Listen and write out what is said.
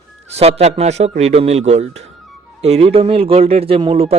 ছত্রাকনাশক Ridomil gold. এই Ridomil গোল্ডের যে মূল